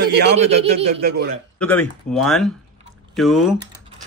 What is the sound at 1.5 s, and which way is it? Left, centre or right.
Speech, centre.